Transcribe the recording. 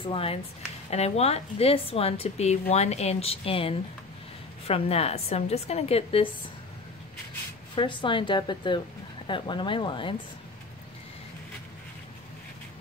Lines, and I want this one to be 1 inch in from that. So I'm just going to get this first lined up at one of my lines.